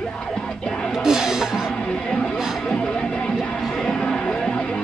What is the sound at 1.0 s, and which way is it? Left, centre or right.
Music, centre.